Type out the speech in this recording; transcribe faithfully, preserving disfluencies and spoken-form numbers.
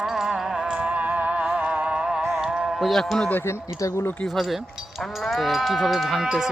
ওই এখনও দেখেন ইটাগুলো কীভাবে কীভাবে ভাঙতেছে।